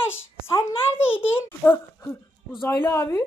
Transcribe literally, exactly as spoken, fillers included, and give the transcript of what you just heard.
Sen neredeydin? Uzaylı abi.